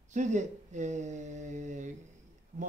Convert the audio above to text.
それで、もう。